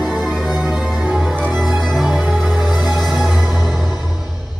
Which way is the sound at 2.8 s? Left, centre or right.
Centre.